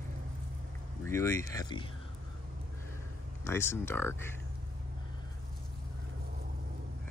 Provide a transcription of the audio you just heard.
Really heavy. Nice and dark.